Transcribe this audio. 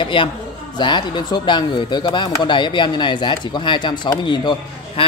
FM. Giá thì bên shop đang gửi tới các bác một con đài FM như này giá chỉ có 260.000 thôi.